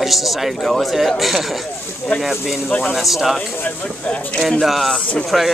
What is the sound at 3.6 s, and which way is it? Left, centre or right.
Speech, left.